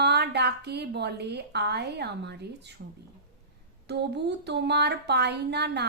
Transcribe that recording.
ডাকে বলে আয় আমারে ছুঁবি, তবু তোমার পাই না।